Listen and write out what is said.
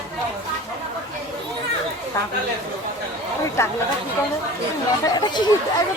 ওই টাকলাটা কি করে? মাথায় এটা কি?